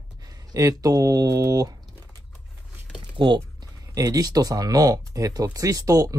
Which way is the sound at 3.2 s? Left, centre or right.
Right.